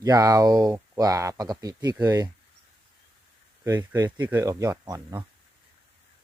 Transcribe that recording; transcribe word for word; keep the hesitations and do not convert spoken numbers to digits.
ยาวกว่าปกติที่เคย เคยเคยที่เคยออกยอดอ่อนเนาะ